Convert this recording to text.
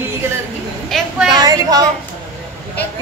नीली कलर की। एक वो है दिखाओ। एक।